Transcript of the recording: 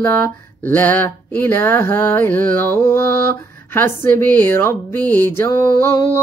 লা ইলাহা ইল্লাল্লাহ, হাসবি রব্বি জাল্লাল্লাহ।